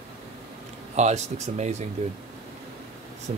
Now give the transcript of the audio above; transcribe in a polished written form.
Oh, this looks amazing, dude. Some